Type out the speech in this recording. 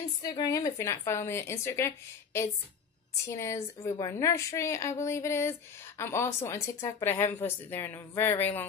Instagram. If you're not following me on Instagram, it's Tina's Reborn Nursery, I believe it is. I'm also on TikTok, but I haven't posted there in a very, very long